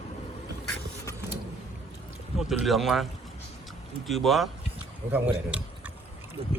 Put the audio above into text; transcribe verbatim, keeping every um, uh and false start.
โอ้จนเหลืองมา จือบ่ ต้องท่องเมื่อไหร่ด้วย